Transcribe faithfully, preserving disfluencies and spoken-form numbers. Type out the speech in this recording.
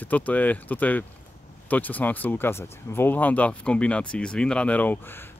Toto je, toto je to, čo som vám chcel ukázať. Wolfhounda v kombinácii s Windrunnerov.